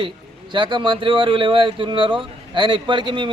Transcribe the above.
శాఖ మంత్రి వారు ఏవైతున్నారో ఆయన ఇప్పటికీ మేము.